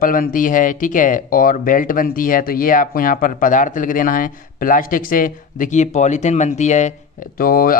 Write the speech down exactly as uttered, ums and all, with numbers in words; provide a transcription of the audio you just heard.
बनती है, ठीक है, और बेल्ट बनती है। तो ये आपको यहाँ पर पदार्थ लिख देना है। प्लास्टिक से देखिए पॉलीथीन बनती है, तो।